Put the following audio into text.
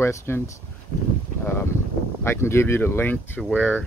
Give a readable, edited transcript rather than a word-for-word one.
Questions. I can give you the link to where